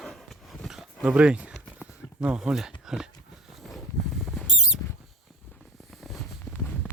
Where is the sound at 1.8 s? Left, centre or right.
Centre.